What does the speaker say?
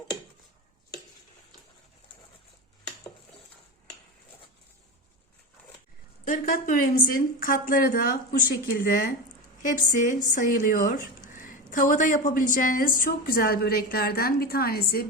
Irgat böreğimizin katları da bu şekilde. Hepsi sayılıyor. Tavada yapabileceğiniz çok güzel böreklerden bir tanesi.